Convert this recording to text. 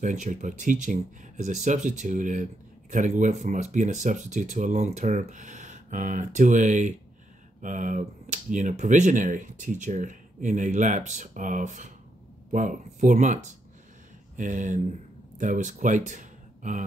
Venture of teaching as a substitute, and kind of went from us being a substitute to a long term to a provisionary teacher in a lapse of, wow, 4 months. And that was quite